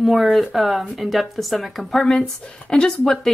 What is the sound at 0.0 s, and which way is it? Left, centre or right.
Speech, centre.